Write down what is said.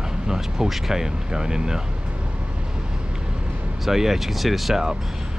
Nice Porsche Cayenne going in now. So yeah, as you can see the setup.